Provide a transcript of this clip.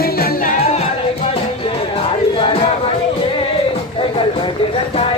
எங்கள்.